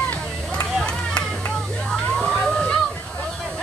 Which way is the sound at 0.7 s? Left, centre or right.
Centre.